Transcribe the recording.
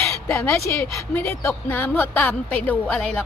แต่แม่ชีไม่ได้ตกน้ำเพราะตามไปดูอะไรหรอก